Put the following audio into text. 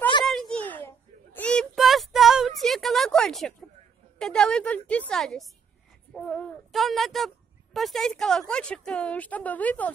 Подожди. И поставьте колокольчик, когда вы подписались. Там надо поставить колокольчик, чтобы вы